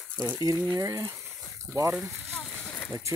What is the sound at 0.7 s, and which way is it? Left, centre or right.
Speech, right.